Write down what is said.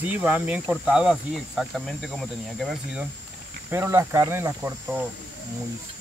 Sí, van bien cortados así, exactamente como tenía que haber sido. Pero las carnes las corto muy